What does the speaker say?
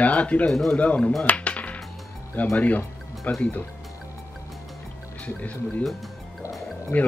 Ya, tira de nuevo el dado nomás. Ya, Mario, un patito. ¿Ese amarillo? Mira.